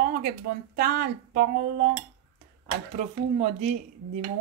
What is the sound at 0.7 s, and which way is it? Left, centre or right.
Speech, right.